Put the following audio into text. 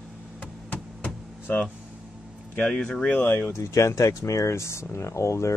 So, you gotta use a relay with these Gentex mirrors and older